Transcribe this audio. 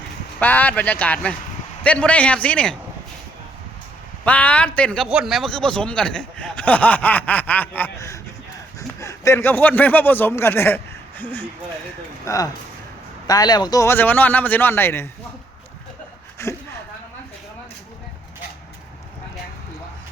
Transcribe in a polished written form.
ปาดบรรยากาศไหม เต็นท์ผู้ใดแหบสีนี่ ปาดเต็นท์กับคนแม่มันคือผสมกัน เต็นท์กับคนแม่มาผสมกันเนี่ย ตายแล้วบักตู้ว่าสิว่านอนนะ มันสินอนได้นี่